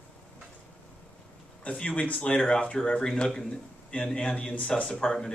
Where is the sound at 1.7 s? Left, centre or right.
Left.